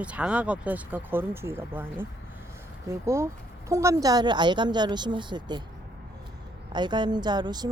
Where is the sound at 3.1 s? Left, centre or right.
Centre.